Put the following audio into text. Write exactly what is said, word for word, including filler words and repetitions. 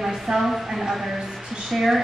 Myself and others to share.